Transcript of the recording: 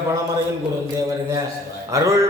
பழமறையின் குருந்தே வருக. அருள்.